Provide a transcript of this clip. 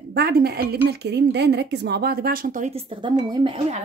بعد ما قلبنا الكريم ده نركز مع بعض بقى عشان طريقه استخدامه مهمة قوي.